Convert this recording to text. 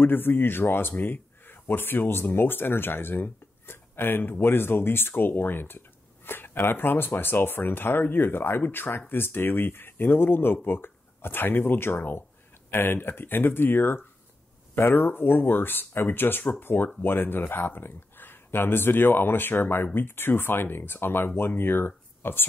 Intuitively draws me, what feels the most energizing, and what is the least goal-oriented. And I promised myself for an entire year that I would track this daily in a little notebook, a tiny little journal, and at the end of the year, better or worse, I would just report what ended up happening. Now in this video, I want to share my week 2 findings on my 1 year of